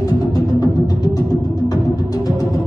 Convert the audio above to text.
(no speech)